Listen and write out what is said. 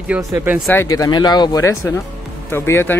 Yo se pensáis que también lo hago por eso, ¿no? Estos vídeos también.